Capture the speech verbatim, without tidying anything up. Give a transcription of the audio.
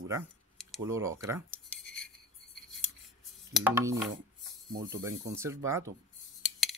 Color ocra, alluminio molto ben conservato.